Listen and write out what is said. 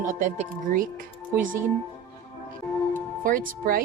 Authentic Greek cuisine. For its price,